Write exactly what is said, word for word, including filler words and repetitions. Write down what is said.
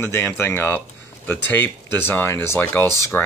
The damn thing up. The tape design is like all scratched.